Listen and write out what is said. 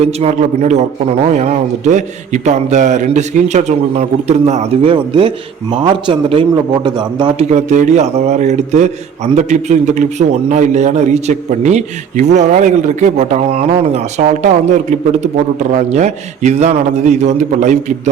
Bench மார்க்கில் பின்னாடி work பண்ணணும். ஏன்னா வந்துட்டு இப்போ அந்த ரெண்டு ஸ்க்ரீன்ஷாட்ஸ் உங்களுக்கு நான் கொடுத்துருந்தேன், அதுவே வந்து மார்ச் அந்த டைமில் போட்டது. அந்த ஆர்டிக்கலை தேடி அதை வேறு எடுத்து அந்த கிளிப்ஸும் இந்த கிளிப்ஸும் ஒன்றா இல்லையான்னு ரீசெக் பண்ணி இவ்வளோ வேலைகள் இருக்குது. பட் ஆனால் அவனுங்க அசால்ட்டாக வந்து ஒரு கிளிப் எடுத்து போட்டு விட்டுறாங்க. இதுதான் நடந்தது. இது வந்து இப்போ லைவ் கிளிப்.